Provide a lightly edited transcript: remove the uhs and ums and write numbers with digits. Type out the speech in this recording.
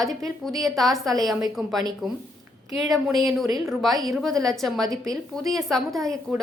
மதிப்பில் புதிய தார் சாலை அமைக்கும் பணிக்கும், கீழமுனையனூரில் ரூபாய் 20 லட்சம் மதிப்பில் புதிய சமுதாய கூட.